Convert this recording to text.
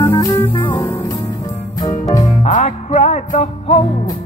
I cried the whole.